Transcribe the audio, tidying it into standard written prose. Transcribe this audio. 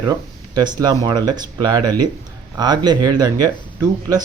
Tesla model X ಪ್ಲ್ಯಾಡಲ್ಲಿ ಆಗಲೇ ಹೇಳ್ದಂಗೆ 2+